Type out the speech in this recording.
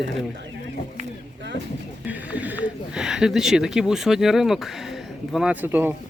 Гривень. Глядачі, такий був сьогодні ринок 12.